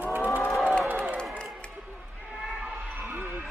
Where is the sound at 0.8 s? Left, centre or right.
Right.